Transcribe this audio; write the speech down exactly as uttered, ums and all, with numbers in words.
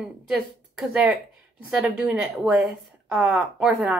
Just because they're, instead of doing it with uh, orthodontics.